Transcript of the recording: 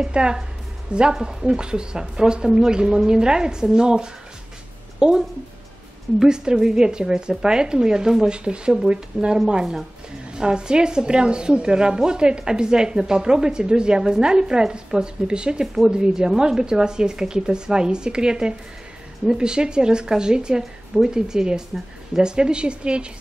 Это запах уксуса. Просто многим он не нравится, но он быстро выветривается, поэтому я думаю, что все будет нормально. Средство прям супер работает, обязательно попробуйте. Друзья, вы знали про этот способ? Напишите под видео. Может быть, у вас есть какие-то свои секреты. Напишите, расскажите, будет интересно. До следующей встречи.